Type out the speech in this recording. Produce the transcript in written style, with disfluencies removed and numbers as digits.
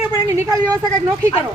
પણ એની નિકાલ વ્યવસ્થા કંઈક નોખી કરો.